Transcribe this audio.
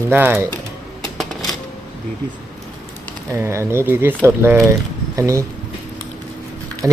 ได้ ดีที่สุด อันนี้ดีที่สุดเลย อันนี้